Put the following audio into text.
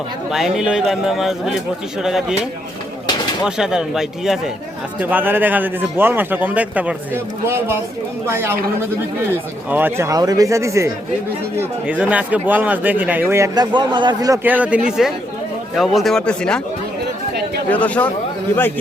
ভাই নিল ওই বাইম্বা মাছগুলি 2500 টাকা দিয়ে। অসাধারণ ভাই, ঠিক আছে। আজকে বাজারে দেখা যাইতেছে বল মাছটা কম দেখতে পারছি। ও আচ্ছা, হাওরে বেচা দিছে, এই জন্য আজকে বল মাছ দেখি নাই। ওই এক দাগ বল মাছ আর ছিল, কে যাতে নিচে তাও বলতে পারতেছি না। প্রিয় দর্শক, কি ভাই?